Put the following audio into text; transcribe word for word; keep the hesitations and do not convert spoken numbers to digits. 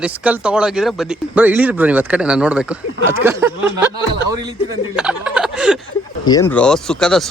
ರಿಸ್ಕಲ್ಲಿ ತಗೊಳಗಿದ್ರೆ ಬನ್ನಿ bro, ಇಳೀರಿ bro ನೀವು. ಕಡೆ ನಾನು ನೋಡ್ಬೇಕು. ಅದ್ಕ ಅವ್ರು ಇಳಿತೀನಿ ಅಂತ. ಏನ್ ಬ್ರೋ, ಸುಖದ.